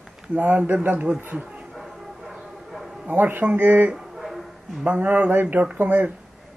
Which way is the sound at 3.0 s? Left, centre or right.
Right.